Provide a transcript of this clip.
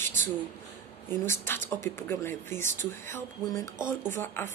To start up a program like this to help women all over Africa.